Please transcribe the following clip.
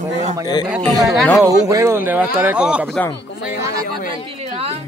No, un juego donde va a estar él como capitán.